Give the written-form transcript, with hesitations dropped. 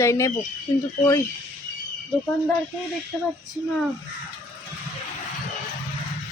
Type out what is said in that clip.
যাই নেবো, কিন্তু কই দোকানদারকেই দেখতে পাচ্ছি না।